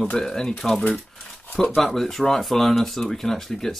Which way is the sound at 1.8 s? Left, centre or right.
Centre.